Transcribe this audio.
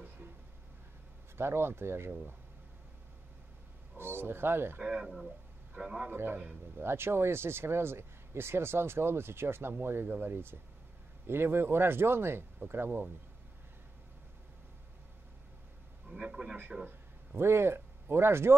России? В Торонто я живу. О, Слыхали? Канада. Канада. Канада, да. А что вы, если из Херсонской области, что ж на мове говорите? Или вы урожденный украмовник? Не поняв ще раз. Вы урожденный?